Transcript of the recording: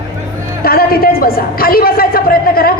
दादा, तिथेच बसा, खाली बसायचा प्रयत्न करा.